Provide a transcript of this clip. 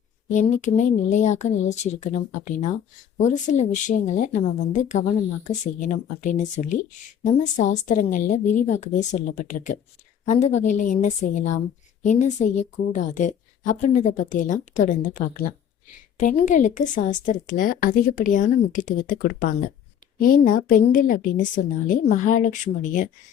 என்றைக்குமே நிலையாக நிலைச்சிருக்கணும் அப்படின்னா ஒரு சில விஷயங்களை நம்ம கவனமாக செய்யணும் அப்படின்னு சொல்லி நம்ம சாஸ்திரங்களில் விரிவாகவே சொல்லப்பட்டிருக்கு. அந்த வகையில் என்ன செய்யலாம், என்ன செய்யக்கூடாது அப்படின்றத பற்றியெல்லாம் தொடர்ந்து பார்க்கலாம். பெண்களுக்கு சாஸ்திரத்தில் அதிகப்படியான முக்கியத்துவத்தை கொடுப்பாங்க. ஏன்னா பெண்கள் அப்படின்னு சொன்னாலே மகாலட்சுமியுடைய